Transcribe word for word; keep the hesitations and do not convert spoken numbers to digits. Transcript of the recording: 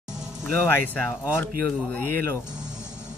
लो भाई साहब और पियो दूध, ये लो।